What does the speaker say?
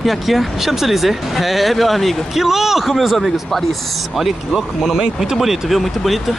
E aqui é Champs-Élysées. É, meu amigo. Que louco, meus amigos. Paris. Olha que louco, monumento. Muito bonito, viu? Muito bonito.